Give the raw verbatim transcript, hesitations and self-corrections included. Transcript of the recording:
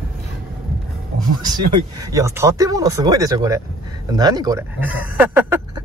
面白い。いや、建物すごいでしょ、これ。何これ。